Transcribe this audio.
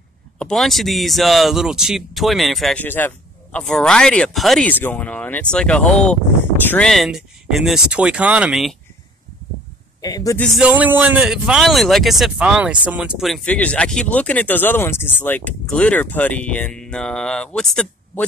A bunch of these little cheap toy manufacturers have a variety of putties going on. It's like a whole trend in this toyconomy. But this is the only one that finally, like I said, finally someone's putting figures. I keep looking at those other ones because like glitter putty and what's the